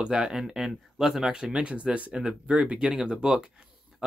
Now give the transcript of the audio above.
Of that, and Letham actually mentions this in the very beginning of the book.